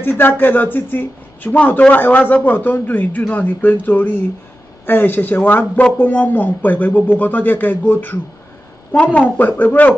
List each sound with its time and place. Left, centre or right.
0.0 s speech: left